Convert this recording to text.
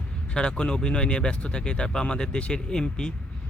সারাক্ষণ অভিনয় নিয়ে ব্যস্ত থাকে। তারপর আমাদের দেশের এমপি।